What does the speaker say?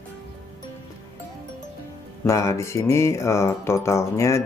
Nah, di sini totalnya.